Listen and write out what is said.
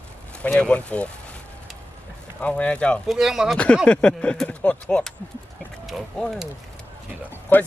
พ่อใหญ่บนปลูก เอาพ่อใหญ่เจ้า ปลูกเองบ่ครับ เอ้า โทษโทษ โอ้ย ข่อย